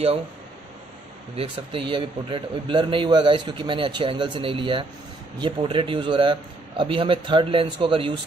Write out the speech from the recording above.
हूँ, देख सकते हैं ये अभी पोर्ट्रेट अभी ब्लर नहीं हुआ है गाइस, क्योंकि मैंने अच्छे एंगल से नहीं लिया है। ये पोर्ट्रेट यूज़ हो रहा है। अभी हमें थर्ड लेंस को अगर यूज़